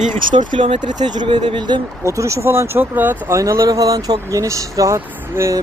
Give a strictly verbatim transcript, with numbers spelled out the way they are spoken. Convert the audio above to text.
Bir üç dört kilometre tecrübe edebildim. Oturuşu falan çok rahat. Aynaları falan çok geniş, rahat. E,